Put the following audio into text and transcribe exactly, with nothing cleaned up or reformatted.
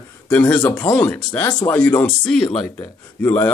than his opponents. That's why you don't see it like that. You're like,